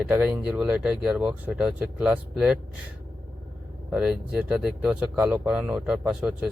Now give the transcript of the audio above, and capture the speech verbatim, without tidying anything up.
এটাকে ইঞ্জিন বলে, এটাই গিয়ার বক্স, এটা হচ্ছে ক্লাচ প্লেট। আর এই যেটা দেখতে পাচ্ছ কালো পাড়ানো, ওটার পাশে হচ্ছে।